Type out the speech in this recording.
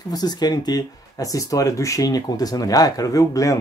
Que vocês querem ter essa história do Shane acontecendo ali. Ah, eu quero ver o Glenn.